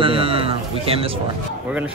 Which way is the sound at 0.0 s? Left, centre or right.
Right.